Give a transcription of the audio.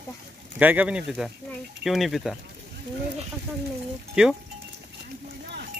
गाय का भी नहीं पीता? नहीं। क्यों नहीं पीता? मुझे पसंद नहीं है। क्यों?